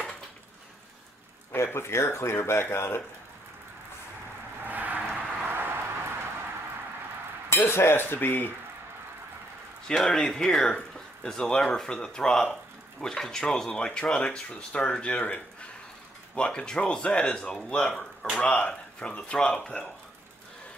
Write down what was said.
I got to put the air cleaner back on it. This has to be, see underneath here is the lever for the throttle, which controls the electronics for the starter generator. What controls that is a lever, a rod from the throttle pedal.